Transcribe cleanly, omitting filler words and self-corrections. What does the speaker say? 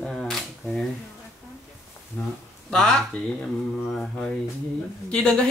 Ok. Đó. Đó. Chỉ em hơi Chị đừng có.